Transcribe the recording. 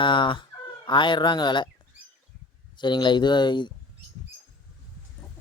1000 ரூபாங்க விலை. சரிங்களா? இது.